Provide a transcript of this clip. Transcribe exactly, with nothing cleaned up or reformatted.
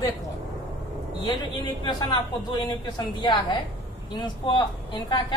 देखो ये जो इनइक्वेशन आपको दो इनइक्वेशन दिया है, इनको इनका क्या।